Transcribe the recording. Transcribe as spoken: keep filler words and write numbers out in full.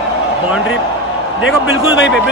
Boundary देखो बिल्कुल वहीं पे।